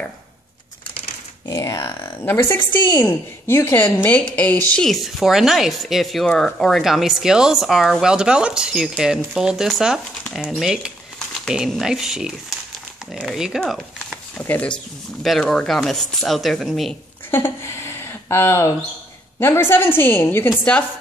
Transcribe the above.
And number 16, you can make a sheath for a knife. If your origami skills are well developed, you can fold this up and make a knife sheath. There you go. Okay, there's better origamists out there than me. Number 17, you can stuff